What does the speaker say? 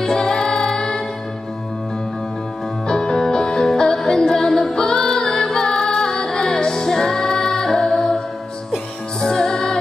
Up and down the boulevard, their shadows.